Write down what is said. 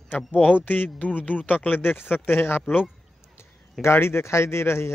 अब बहुत ही दूर दूर तक ले देख सकते हैं आप लोग, गाड़ी दिखाई दे रही है।